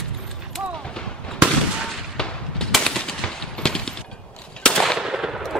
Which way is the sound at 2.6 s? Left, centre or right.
Centre.